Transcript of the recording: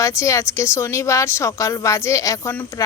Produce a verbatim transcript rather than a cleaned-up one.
আছি। আজকে শনিবার, সকাল বাজে এখন।